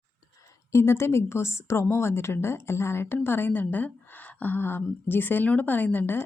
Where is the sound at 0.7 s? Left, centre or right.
Left.